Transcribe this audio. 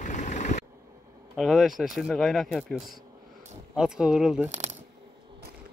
Arkadaşlar şimdi kaynak yapıyoruz. Atkı kırıldı.